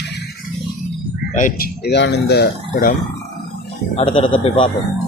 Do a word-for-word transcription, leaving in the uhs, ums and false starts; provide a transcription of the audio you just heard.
Right, இதான் இந்த இடம். அடுத்த இடத்த போய் பார்ப்போம்.